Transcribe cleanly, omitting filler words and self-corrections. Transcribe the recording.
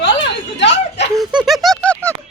ভালো হয়েছে, যাও।